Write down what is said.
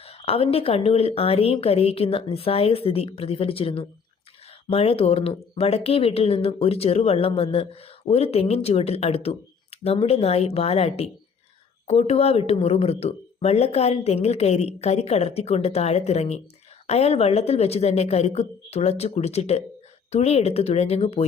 അവന്റെ കണ്ണുകളിൽ ആരെയും കരയിക്കുന്ന നിസ്സഹായ സ്ഥിതി പ്രതിഫലിച്ചിരുന്നു. മഴ തോർന്നു. വടക്കേ വീട്ടിൽ നിന്നും ഒരു ചെറുവള്ളം വന്ന് ഒരു തെങ്ങിൻ ചുവട്ടിൽ അടുത്തു. നമ്മുടെ നായി വാലാട്ടി. കോട്ടുവാ വിട്ടു മുറുമുറുത്തു. വള്ളക്കാരൻ തെങ്ങിൽ കയറി കരിക്കടർത്തിക്കൊണ്ട് താഴത്തിറങ്ങി. അയാൾ വള്ളത്തിൽ വെച്ചു തന്നെ കരിക്കു തുളച്ചു കുടിച്ചിട്ട് തുഴയെടുത്ത് തുഴഞ്ഞങ്ങു പോയി.